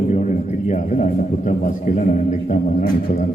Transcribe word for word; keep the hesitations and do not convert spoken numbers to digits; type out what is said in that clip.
எனக்கு தெரியாது. நான் இன்னும் புத்தகம் வாசிக்கல. நான் இன்றைக்கு தான் வந்தேன். இப்போ தான்.